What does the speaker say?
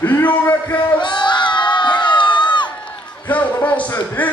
Jonge Kraus. Geldermalsen.